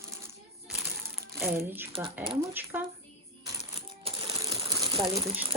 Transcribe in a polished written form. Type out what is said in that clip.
Елічка, емочка. Далі йдуть.